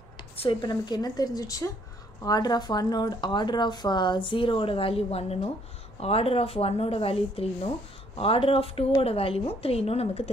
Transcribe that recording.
So இப்போ நமக்கு என்ன தெரிஞ்சிச்சு? ஆர்டர் ஆஃப் ஒன்னோட, order of ஜீரோவோட value ஒன்னுனும், order of ஒன்னோட வேல்யூ த்ரீனும், ஆர்டர் ஆஃப் டூவோட வேல்யூவும் த்ரீனும் நமக்கு.